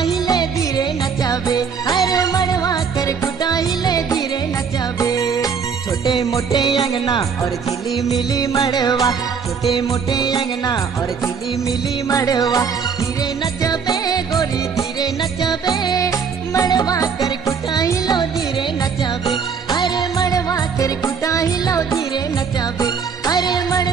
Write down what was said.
हिले धीरे नचावे, अरे मड़वा कर कुटा हिले धीरे नचावे। छोटे मोटे अंगना और झिली मिली मड़वा, छोटे मोटे अंगना और झिली मिली मड़वा, धीरे नचबे गोरी धीरे नचबे, मड़वा कर कुटा हिलो धीरे नचावे, अरे मड़वा कर कुटा हिलो धीरे नचावे, अरे।